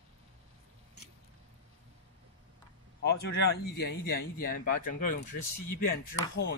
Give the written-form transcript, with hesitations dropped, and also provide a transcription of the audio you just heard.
好，就这样一点一点一点把整个泳池吸一遍之后。